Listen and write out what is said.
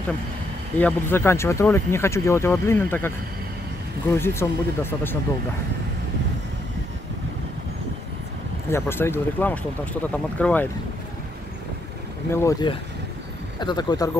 И я буду заканчивать ролик. Не хочу делать его длинным, так как грузиться он будет достаточно долго. Я просто видел рекламу, что он там что-то там открывает в Мелодии. Это такой торговый.